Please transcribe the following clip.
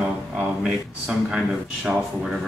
I'll make some kind of shelf or whatever.